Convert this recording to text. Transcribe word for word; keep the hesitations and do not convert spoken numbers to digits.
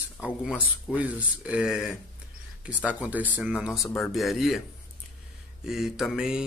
Algumas coisas é, que está acontecendo na nossa barbearia e também.